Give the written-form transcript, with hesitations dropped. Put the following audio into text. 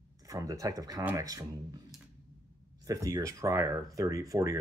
From Detective Comics from 50 years prior, 30, 40 years.